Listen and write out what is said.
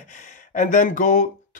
And then go to